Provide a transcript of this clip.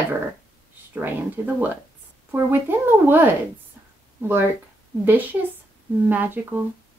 Ever stray into the woods. For within the woods lurk vicious magical